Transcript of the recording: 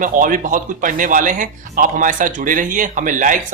में और भी बहुत कुछ पढ़ने वाले हैं। आप हमारे साथ जुड़े रहिए, हमें लाइक।